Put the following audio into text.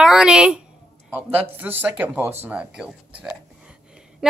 Bonnie! Well, that's the second person I've killed today.